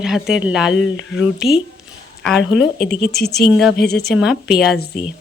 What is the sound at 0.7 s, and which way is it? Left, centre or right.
Speech, left.